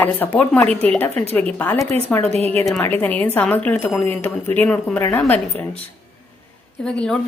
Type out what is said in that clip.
ಹಾಗೆ ಸಪೋರ್ಟ್ ಮಾಡಿ ಅಂತ ಹೇಳ್ತಾ ಫ್ರೆಂಡ್ಸ್, ಇವಾಗ ಪಾಲಕ್ ರೈಸ್ ಮಾಡೋದು ಹೇಗೆ, ಅದನ್ನು ಮಾಡಲಿಕ್ಕೆ ನಾನು ಏನೇನು ಸಾಮಗ್ರಿಗಳನ್ನ ತೊಗೊಂಡಿದ್ದೀನಿ ಅಂತ ಒಂದು ವಿಡಿಯೋ ನೋಡ್ಕೊಂಬರೋಣ ಬನ್ನಿ ಫ್ರೆಂಡ್ಸ್. ಇವಾಗ ಇಲ್ಲಿ.